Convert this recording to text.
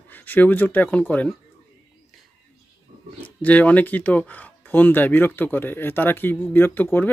সেই অভিযোগটা এখন করেন যে অনেকেই তো ফোন দেয়, বিরক্ত করে, তারা কি বিরক্ত করবে?